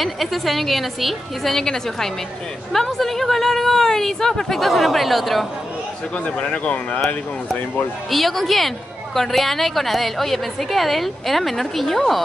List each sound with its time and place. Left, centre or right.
0.0 s a woman's voice: centre
6.1 s speech: left
8.1 s a woman's voice: centre